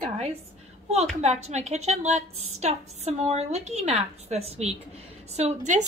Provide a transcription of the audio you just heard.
Guys, welcome back to my kitchen. Let's stuff some more LickiMats this week. So this